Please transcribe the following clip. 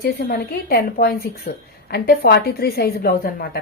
వచ్చేసి మనకి 10.6 అంటే 43 సైజ్ బ్లౌజ్ అనమాట.